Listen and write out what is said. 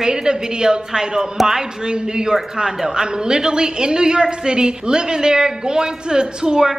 Created a video titled My Dream New York Condo. I'm literally in New York City, living there, going to tour.